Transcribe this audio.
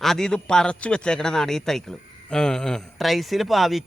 അതിൽ നിന്ന് പറിച്ചു വെച്ചേക്കണതാണ് ഈ തൈക്കള്. ട്രൈസിൽ പാവി.